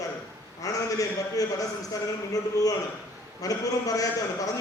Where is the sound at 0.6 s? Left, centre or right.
Left.